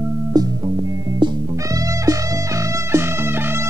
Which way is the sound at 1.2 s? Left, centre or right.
Right.